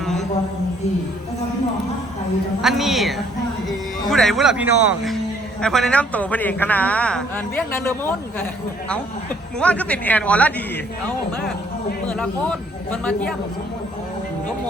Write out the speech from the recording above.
อันนี้ผู้ใดผู้หลับพี่น้องไอ้เพิ่นแนะนำตัวเพิ่นเองกันนะ อ่านเวียงนฤมลค่ะ เอ้าหมู่ว่านก็เป็นแอนออร่าดี เอามาเมื่อละคนมันมาเทียมสม